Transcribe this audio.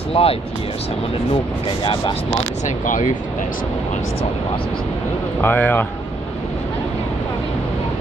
Lightyear, semmonen nukkejäbä. Sit mä otin sen kanssa yhteiskuvan, sit se oli vaan se. Ai jaa.